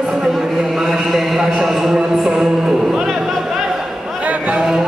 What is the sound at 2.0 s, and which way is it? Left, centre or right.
Music, centre.